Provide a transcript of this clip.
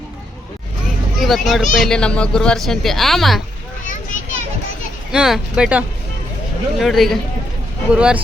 ಇವತ್ತು ನೋಡ್ರಪ್ಪ, ಇಲ್ಲಿ ನಮ್ಮ ಗುರುವಾರ ಸಂತೆ. ಆಮ ಹಾಂ ಬೇಟ. ನೋಡ್ರಿ, ಈಗ ಗುರುವಾರ.